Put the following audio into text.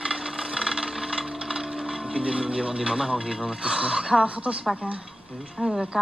Je kunt die aan die mannen gaan geven ondertussen. Ik ga foto's pakken. De